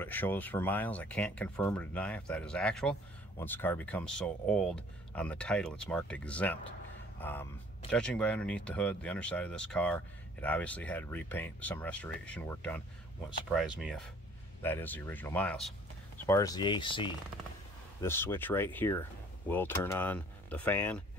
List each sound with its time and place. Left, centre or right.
0.0 s speech: centre